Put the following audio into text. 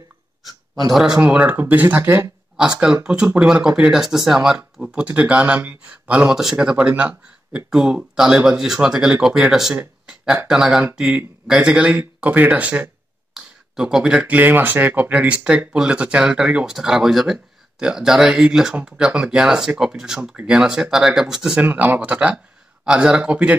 মানে ধরার সম্ভাবনাটা খুব বেশি থাকে। আজকাল প্রচুর পরিমাণে কপিরাইট আসতেছে। আমার প্রতিটা গান আমি ভালো মতো শেখাতে পারি না, একটু তালে বাজিয়ে শোনাতে গেলে কপিরাইট আসে, একটানা গানটি গাইতে গেলেই কপিরাইট আসে, তো কপিরাইট ক্লেম আসে, কপিরাইট স্ট্রাইক পড়লে তো চ্যানেলটারই অবস্থা খারাপ হয়ে যাবে। তো যারা এইগুলো সম্পর্কে আপনাদের জ্ঞান আছে, কপিরাইট সম্পর্কে জ্ঞান আছে, তারা এটা বুঝতেছেন আমার কথাটা। আর যারা কপিরাইট